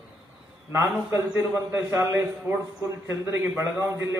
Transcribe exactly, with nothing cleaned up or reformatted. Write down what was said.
ನಾನು ಕಲ್ತಿರುವಂತ ಶಾಲೆ sports school Chandragi, Belagavi ಜಿಲ್ಲೆ.